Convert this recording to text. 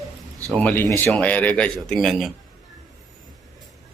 So malinis yung area, guys. O, tingnan nyo.